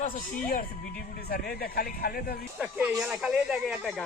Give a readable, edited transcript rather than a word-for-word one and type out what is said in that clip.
কি আর BD Woody sir রে খালি খালে তো কে ইয়ালা খালি এই জায়গায় একটা।